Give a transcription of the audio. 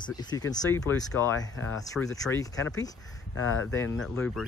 If you can see blue sky through the tree canopy, then Lubru